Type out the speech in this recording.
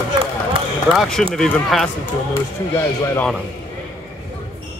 Brock shouldn't have even passed it to him. There was two guys right on him.